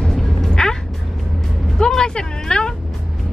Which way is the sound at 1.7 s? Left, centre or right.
Left.